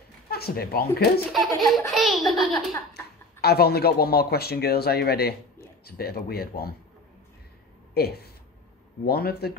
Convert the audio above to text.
That's a bit bonkers. I've only got one more question, girls. Are you ready? Yeah. It's a bit of a weird one. If one of the